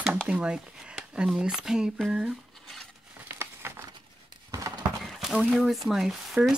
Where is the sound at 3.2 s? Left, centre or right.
Right.